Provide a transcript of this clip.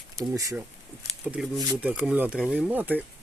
Тому що потрібно буде акумулятор виймати.